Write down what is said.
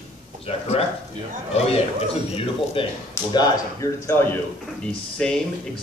Is that correct? Yeah. Oh yeah, it's a beautiful thing. Well guys, I'm here to tell you the same